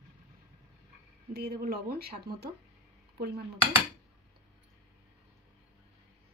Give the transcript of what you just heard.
দিয়ে দেবো লবণ স্বাদ মতো, পরিমাণ মতো।